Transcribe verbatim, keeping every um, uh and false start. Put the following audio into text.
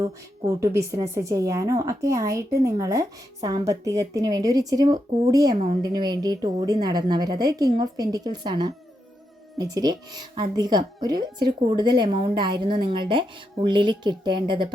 കൂട്ടു ബിസിനസ് ചെയ്യാനോ ഒക്കെ ആയിട്ട് നിങ്ങൾ സാമ്പത്തികത്തിന് വേണ്ടി ഒരു ഇച്ചിരി കൂടിയ എമൗണ്ടിന് വേണ്ടിയിട്ട് ഓടി നടന്നവർ. അത് king of pentacles ആണ്. ഇച്ചിരി അധികം, ഒരു ഇച്ചിരി കൂടുതൽ എമൗണ്ട് ആയിരുന്നു നിങ്ങളുടെ ഉള്ളിൽ കിട്ടേണ്ടത്.